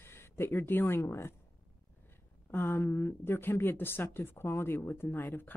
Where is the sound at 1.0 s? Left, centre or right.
Left.